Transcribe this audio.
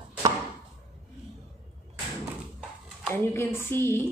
And you can see